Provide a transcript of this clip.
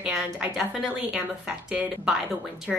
And I definitely am affected by the winter.